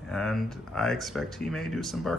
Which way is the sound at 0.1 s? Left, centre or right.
Centre.